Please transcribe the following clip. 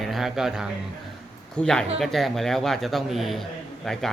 นะฮะก็ทาง ผู้ใหญ่ก็แจ้งมาแล้วว่าจะต้องมีรายการ